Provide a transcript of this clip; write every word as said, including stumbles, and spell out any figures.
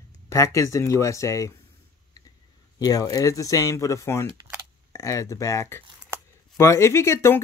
Packaged in U S A. Yeah, it is the same for the front as the back. But if you get don't